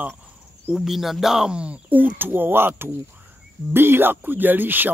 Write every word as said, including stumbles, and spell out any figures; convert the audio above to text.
Ubinadamu, utu wa watu bila kujalisha.